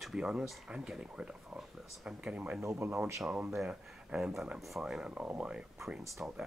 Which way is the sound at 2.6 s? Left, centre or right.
Right.